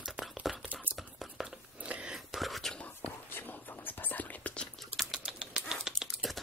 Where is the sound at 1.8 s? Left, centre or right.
Right.